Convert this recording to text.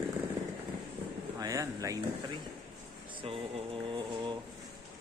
Ayan, line 3. So,